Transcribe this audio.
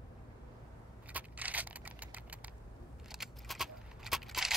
(no speech)